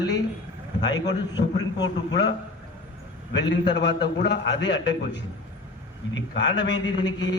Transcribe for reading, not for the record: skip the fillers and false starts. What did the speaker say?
High court, supreme court కూడా వెళ్ళిన తర్వాత కూడా అదే అడ్డంకి వచ్చింది. ఇది కారణం ఏంటి దీనికి?